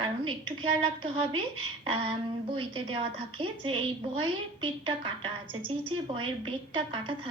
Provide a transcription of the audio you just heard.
কারণ একটু খেয়াল রাখতে হবে, বইতে দেওয়া থাকে যে এই বয়ের পেটটা কাটা আছে, যে যে বয়ের বেটটা কাটা থাকে।